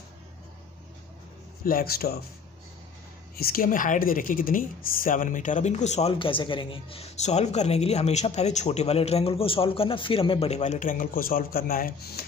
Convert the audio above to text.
Flagstaff. इसकी हमें height दे रखी है कितनी, 7 मीटर। अब इनको सॉल्व कैसे करेंगे? सॉल्व करने के लिए हमेशा पहले छोटे वाले ट्रायंगल को सॉल्व करना, फिर हमें बड़े वाले ट्रायंगल को सॉल्व करना है।